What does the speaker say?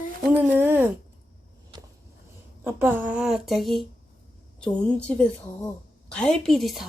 오늘은 아빠가 자기 좋은 집에서 갈비를 사.